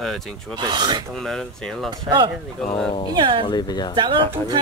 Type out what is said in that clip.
Tseem tshuav pem xeev thoob na tseem los saib thiab.